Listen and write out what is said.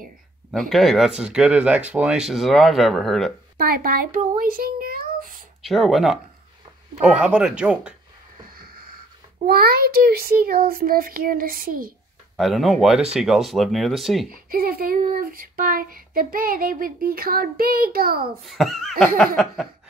Okay, that's as good as explanation as I've ever heard it. Bye-bye, boys and girls. Sure, why not? Oh, how about a joke? Why do seagulls live here in the sea? I don't know. Why do seagulls live near the sea? Because if they lived by the bay, they would be called bagels.